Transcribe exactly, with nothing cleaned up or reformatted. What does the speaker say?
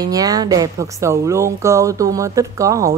Nha, đẹp thật sự luôn, cơ automatic có hỗ.